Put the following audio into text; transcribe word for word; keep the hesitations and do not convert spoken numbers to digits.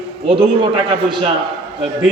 অদৌল টাকা পয়সা।